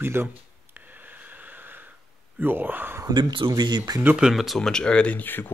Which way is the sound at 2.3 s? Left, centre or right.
Right.